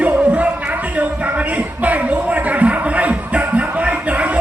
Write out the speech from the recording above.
อยู่ร่องน้ำที่หนึ่งฝั่งอันนี้ไม่รู้ว่าจะทำให้นายก